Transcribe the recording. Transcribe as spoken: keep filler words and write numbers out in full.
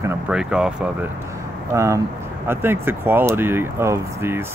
Gonna break off of it. Um, I think the quality of these